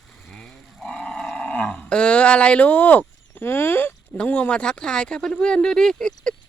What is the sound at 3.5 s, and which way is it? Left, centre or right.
Speech, left.